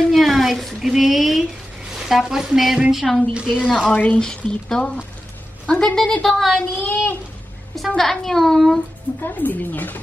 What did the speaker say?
Niya, it's gray. Tapos, meron siyang detail na orange dito. Ang ganda nito, honey. Isang gaan niyo. Magkano bili niya?